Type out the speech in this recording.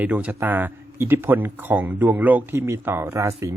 ดวงชะตา อิทธิพลของดวงโลกที่มีต่อราศี